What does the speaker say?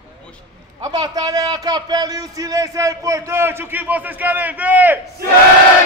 A batalha é a capela e o silêncio é importante. O que vocês querem ver? Silêncio!